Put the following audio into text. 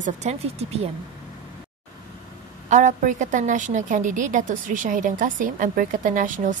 Of 10:50 p.m. Arab Perikatan Nasional candidate Datuk Seri Shahidan Kassim and Perikatan Nasional